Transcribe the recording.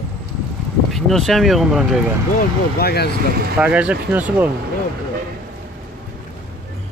Пятно si ham yo'qmi biron joyga? Bor, bagajda bor. Bagajda пятно si bormi? Bor.